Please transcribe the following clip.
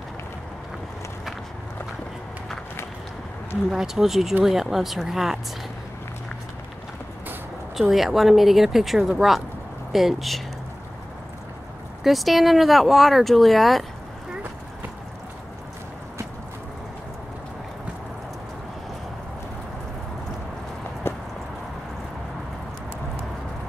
Remember I told you Juliet loves her hats. Juliet wanted me to get a picture of the rock bench. Go stand under that water, Juliet.